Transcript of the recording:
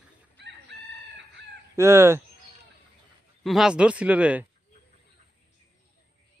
এ মাছ ধরছিল রে।